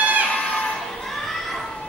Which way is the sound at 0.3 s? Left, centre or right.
Left.